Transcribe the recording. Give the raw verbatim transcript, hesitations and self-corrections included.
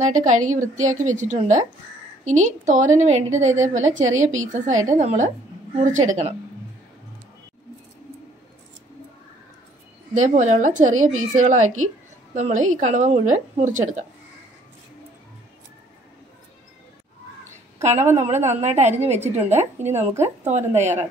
നന്നായിട്ട് കഴുകി വൃത്തിയാക്കി വെച്ചിട്ടുണ്ട്. ഇനി തോരന് വേണ്ടിയിട്ട് ഇതേപോലെ ചെറിയ പീസസ് ആയിട്ട് നമ്മൾ മുറിച്ചെടുക്കണം. ഇതേപോലെയുള്ള ചെറിയ പീസുകളാക്കി നമ്മൾ ഈ കണവ മുഴുവൻ മുറിച്ചെടുക്കാം. കണവ നമ്മൾ നന്നായിട്ട് അരിഞ്ഞു വെച്ചിട്ടുണ്ട്. ഇനി നമുക്ക് തോരൻ തയ്യാറാക്കാം.